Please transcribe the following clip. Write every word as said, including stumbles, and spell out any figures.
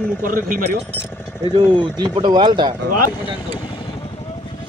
କରରେ ଖାଲି ମାରିବ। ଏଇ ଯୋଉ ଦି ପଟ ୱାଲଟା।